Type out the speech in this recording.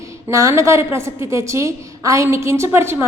నాన్నగారి ప్రసక్తి తెచ్చి ఆయన్ని కించపరిచి.